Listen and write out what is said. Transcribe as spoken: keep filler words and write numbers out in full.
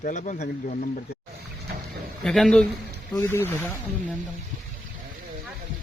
त्याला पण सांगितलं दोन नंबरच्या. एखाद दोघी दोघी तिघी भेटा अजून.